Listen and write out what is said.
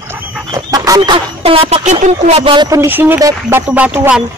Bahkan telapaknya pun kuat walaupun di sini batu-batuan.